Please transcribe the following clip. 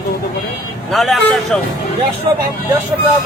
নাহলে 150। 150 150 টাকা।